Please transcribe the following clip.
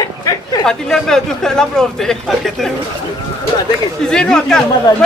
Atillee beektu lafa dhoofte. Isiin akka.